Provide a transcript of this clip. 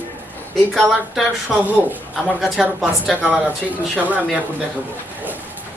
এই কালারটা সহ আমার কাছে আরও 5টা কালার আছে, ইনশাল্লাহ আমি এখন দেখাবো।